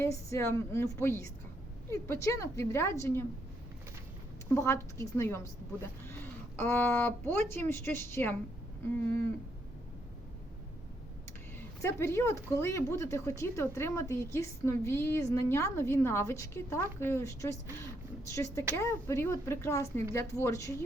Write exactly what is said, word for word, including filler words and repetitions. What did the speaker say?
Десь ем, в поїздках. Відпочинок, відрядження. Багато таких знайомств буде. А потім, що ще? М, Це період, коли будете хотіти отримати якісь нові знання, нові навички, так, е, щось, щось таке. Період прекрасний для творчої.